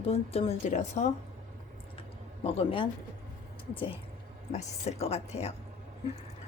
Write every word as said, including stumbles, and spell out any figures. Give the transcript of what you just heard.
뜸을 들여서 먹으면 이제 맛있을 것 같아요.